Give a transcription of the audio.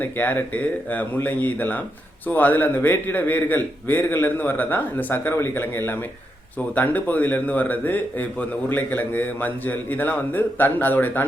இந்த கேரட்டு, முள்ளங்கி இதெல்லாம். ஸோ அதில் அந்த வேற்றிட வேர்கள்லேருந்து வர்றதான் இந்த சக்கரவள்ளி கிழங்கு எல்லாமே. ஸோ தண்டு பகுதியிலேருந்து வர்றது இப்போ இந்த உருளைக்கிழங்கு, மஞ்சள் இதெல்லாம் வந்து அதோடைய தண்டு.